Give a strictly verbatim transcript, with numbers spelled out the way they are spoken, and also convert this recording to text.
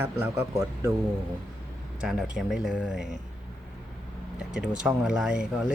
ครับเราก็กดดู จานดาวเทียมได้เลย อยากจะดูช่องอะไรก็เลือก